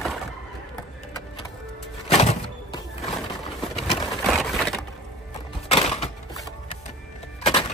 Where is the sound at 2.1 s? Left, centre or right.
Left.